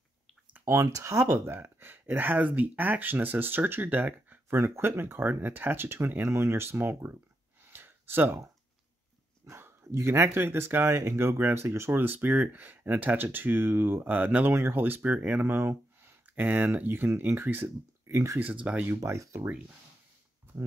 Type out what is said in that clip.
On top of that, it has the action that says search your deck for an equipment card and attach it to an animal in your small group. So you can activate this guy and go grab, say, your Sword of the Spirit and attach it to another one of your Holy Spirit Aniimo, and you can increase its value by 3.